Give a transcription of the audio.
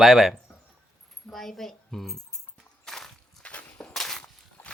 Bye bye. Bye bye.